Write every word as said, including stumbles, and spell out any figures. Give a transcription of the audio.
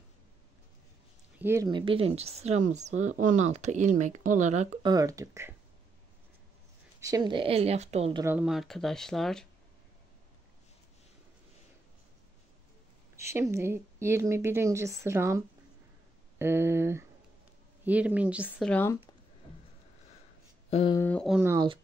yirmi birinci sıramızı on altı ilmek olarak ördük. Şimdi elyaf dolduralım arkadaşlar. Şimdi yirmi birinci sıram, yirminci sıram on altı.